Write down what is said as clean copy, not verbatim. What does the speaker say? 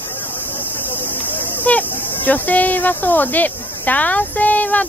で、女性はそうで、男性は。